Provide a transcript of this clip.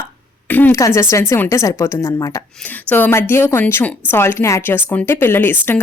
Consistency ఉంటే సరిపోతుంది అనమాట. సో మధ్య కొంచెం సాల్ట్ని యాడ్ చేసుకుంటే పిల్లలు ఇష్టంగా.